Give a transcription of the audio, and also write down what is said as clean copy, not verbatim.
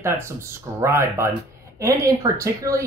That subscribe button. And in particularly,